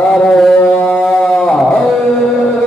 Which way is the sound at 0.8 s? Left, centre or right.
Centre.